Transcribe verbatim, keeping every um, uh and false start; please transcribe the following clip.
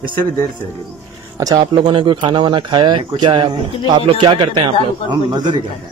इससे भी देर से। अच्छा, आप लोगों ने कोई खाना वाना खाया है क्या है? आप, आप लोग क्या करते हैं? आप लोग हम मजदूरी करते हैं।